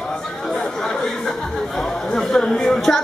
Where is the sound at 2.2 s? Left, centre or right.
Centre.